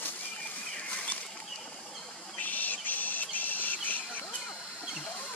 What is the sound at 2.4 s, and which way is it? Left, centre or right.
Steam, left.